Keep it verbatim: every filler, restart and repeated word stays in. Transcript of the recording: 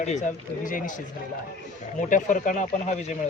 विजय निश्चित झालेला आहे. मोठ्या फरकानं आपण हा विजय मिळवला.